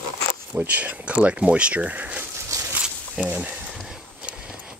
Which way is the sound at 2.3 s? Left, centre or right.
Right.